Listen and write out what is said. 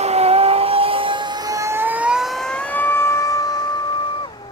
(no speech)